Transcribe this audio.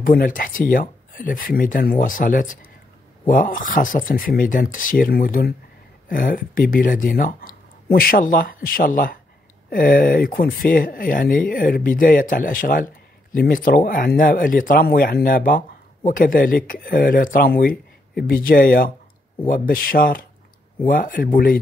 البنى التحتية في ميدان المواصلات، وخاصة في ميدان تسيير المدن ببلادنا. وإن شاء الله إن شاء الله يكون فيه يعني بداية تاع الأشغال لمترو عنابة، لتراموي عنابة، وكذلك تراموي بجاية وبشار والبليدة.